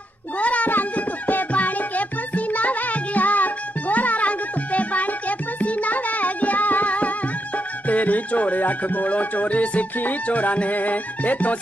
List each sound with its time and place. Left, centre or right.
0.4 s music: left